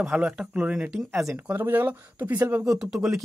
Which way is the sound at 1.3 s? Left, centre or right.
Right.